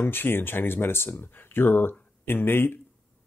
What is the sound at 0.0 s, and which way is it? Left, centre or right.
Speech, left.